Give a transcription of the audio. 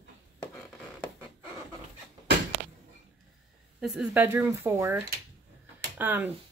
This is bedroom 4.